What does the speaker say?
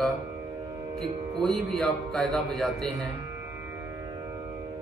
कि कोई भी आप कायदा बजाते हैं।